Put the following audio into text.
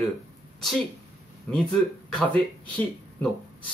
地、水、風、火の。